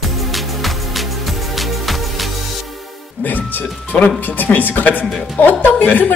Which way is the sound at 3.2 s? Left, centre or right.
Left.